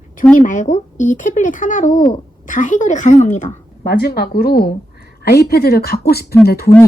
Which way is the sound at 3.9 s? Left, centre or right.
Left.